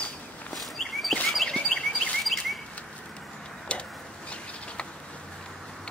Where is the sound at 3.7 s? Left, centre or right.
Left.